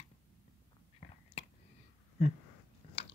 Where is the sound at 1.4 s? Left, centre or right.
Left.